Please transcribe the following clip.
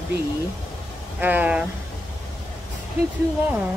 Be too long.